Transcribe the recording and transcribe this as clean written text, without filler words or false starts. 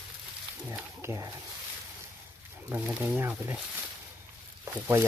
เดี๋ยวแก่กัน เบิ่งกันยาวๆ ไปเลย ผูกไว้